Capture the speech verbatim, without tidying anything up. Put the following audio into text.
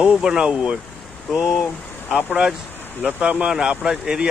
નવું બનાવવું હોય તો આપણા જ લતામાં અને આપણા જ એરિયા.